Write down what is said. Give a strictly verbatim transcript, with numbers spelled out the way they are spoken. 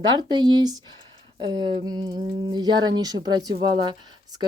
Стандарти є. Ем, Я раніше працювала,